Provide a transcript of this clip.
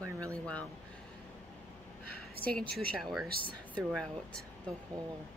Going really well. I've taken 2 showers throughout the whole